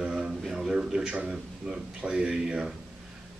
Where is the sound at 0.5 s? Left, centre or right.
Centre.